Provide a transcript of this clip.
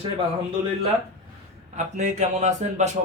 সাহেব, আলহামদুলিল্লাহ। আপনি কেমন আছেন বা?